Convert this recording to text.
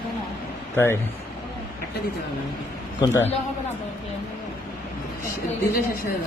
তাই? একটা দিতে হবে আমাকে। কোনটা? দিলে শেষ হয়ে যাবে।